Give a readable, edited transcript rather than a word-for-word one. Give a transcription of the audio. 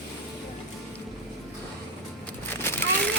Anne.